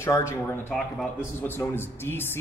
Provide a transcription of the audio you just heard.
Charging we're going to talk about. This is what's known as DC.